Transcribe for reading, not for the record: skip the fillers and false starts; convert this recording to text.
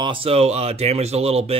Also damaged a little bit.